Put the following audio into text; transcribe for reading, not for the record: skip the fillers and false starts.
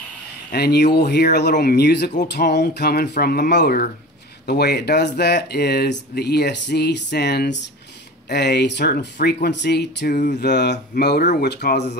And you will hear a little musical tone coming from the motor. The way it does that is the ESC sends a certain frequency to the motor, which causes